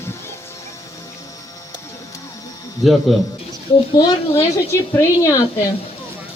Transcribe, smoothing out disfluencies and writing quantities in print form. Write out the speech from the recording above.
Дякую. Упор лежачи прийняти.